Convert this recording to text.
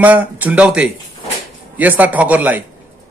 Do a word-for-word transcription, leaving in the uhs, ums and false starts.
झुन्डाउँथे यस्ता ठगहरूलाई।